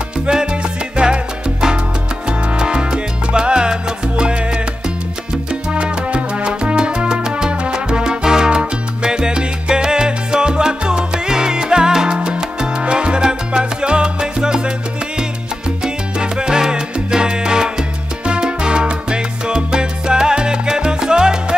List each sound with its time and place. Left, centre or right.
0.3 s salsa music: right
5.5 s salsa music: right
12.2 s music: centre
12.8 s salsa music: right
15.8 s salsa music: centre